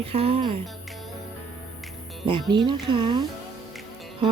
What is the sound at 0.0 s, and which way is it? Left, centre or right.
Speech, centre.